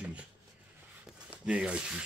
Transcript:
Nee,